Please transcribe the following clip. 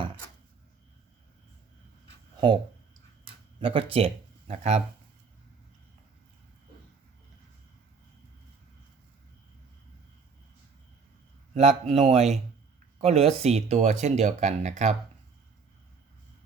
6 แล้วก็ 7 นะครับ หลักหน่วย ก็เหลือ 4 ตัวเช่นเดียวกันนะครับ